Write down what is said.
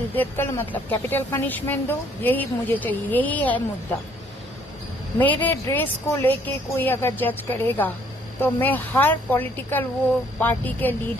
Death करो, मतलब capital punishment दो, यही मुझे चाहिए, यही है मुद्दा। मेरे ड्रेस को लेके कोई अगर जज करेगा तो मैं हर पॉलिटिकल वो पार्टी के लीडर।